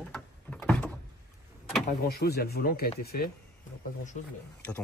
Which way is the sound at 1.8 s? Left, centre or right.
Left.